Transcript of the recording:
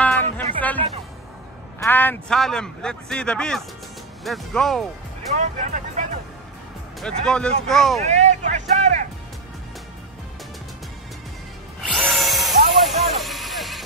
Himself and Salim. Let's see the beasts. Let's go. Let's go, let's go.